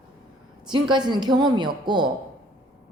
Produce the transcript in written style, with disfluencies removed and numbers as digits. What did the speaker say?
지금까지는 경험이었고.